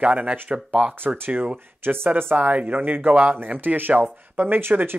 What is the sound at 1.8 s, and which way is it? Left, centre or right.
Speech, right.